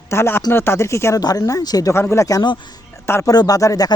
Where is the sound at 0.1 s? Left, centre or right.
Left.